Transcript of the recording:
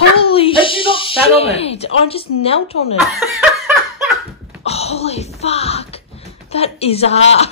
Holy Have you not sat on it? I just knelt on it. Holy fuck. That is hard.